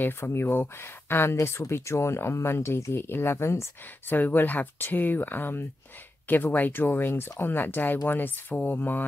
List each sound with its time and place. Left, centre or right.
0.0 s speech: left
4.1 s speech: left